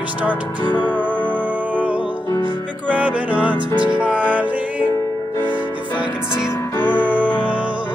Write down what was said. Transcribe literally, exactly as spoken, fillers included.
You start to curl, you're grabbing on too tightly. If I can see the world.